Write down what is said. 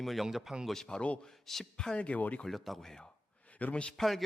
영접한 것이 바로 18개월이 걸렸다고 해요. 여러분, 18개월.